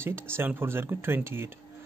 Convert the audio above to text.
7 4 زر گوٚو 28۔